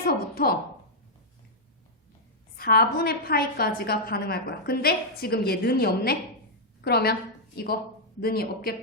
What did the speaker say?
서부터 4분의 파이까지가 가능할 거야. 근데 지금 얘 는이 없네? 그러면 이거 는이 없겠.